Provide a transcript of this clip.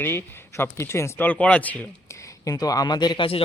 সব কিছু ইনস্টল করা ছিল, কিন্তু আমাদের কাছে।